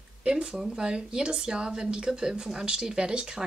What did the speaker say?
Impfung, weil jedes Jahr, wenn die Grippeimpfung ansteht, werde ich krank.